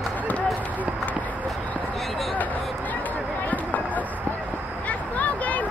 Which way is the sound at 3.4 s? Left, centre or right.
Left.